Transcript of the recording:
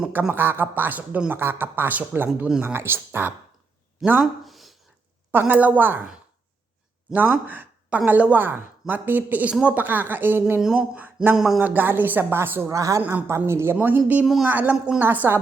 ka makakapasok doon, makakapasok lang doon mga staff. No? Pangalawa, no? Pangalawa, matitiis mo, pakakainin mo ng mga galing sa basurahan ang pamilya mo. Hindi mo nga alam kung nasa